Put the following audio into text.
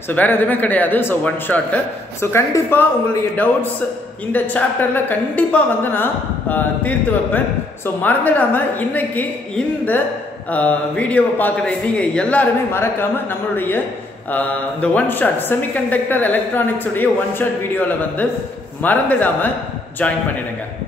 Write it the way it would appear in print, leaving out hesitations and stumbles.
So வேறு எதுவுமே கிடையாது. So one shot. So கண்டிப்பாக உங்களுடைய டவுட்ஸ் இந்த சாப்டரில் கண்டிப்பாக வந்து நான் தீர்த்து வைப்பேன். ஸோ மறந்துடாமல் இன்னைக்கு இந்த வீடியோவை பார்க்குற நீங்கள் எல்லாருமே மறக்காமல் நம்மளுடைய இந்த one shot semiconductor எலக்ட்ரானிக்ஸுடைய one shot வீடியோவில் வந்து மறந்துடாமல் ஜாயின் பண்ணிடுங்க.